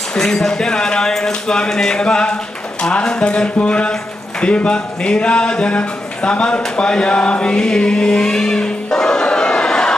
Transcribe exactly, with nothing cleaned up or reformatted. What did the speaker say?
శ్రీ సత్యనారాయణ స్వామినే నమః. ఆనందకర్పూర దీప నీరాజన సమర్పయామి.